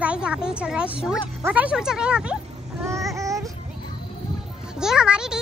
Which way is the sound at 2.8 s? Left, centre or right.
Centre.